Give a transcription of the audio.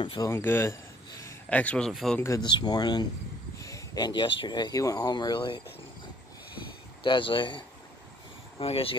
Feeling good. X wasn't feeling good this morning and yesterday. He went home early. Dad's like, I guess you